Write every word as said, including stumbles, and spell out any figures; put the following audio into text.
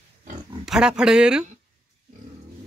फटाफट हेर।